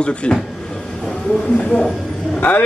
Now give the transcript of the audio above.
De crayon. Allez.